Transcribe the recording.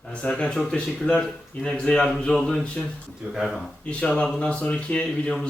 Yani Serkan, çok teşekkürler. Yine bize yardımcı olduğun için. Sıkıntı yok, her zaman. İnşallah bundan sonraki videomuzda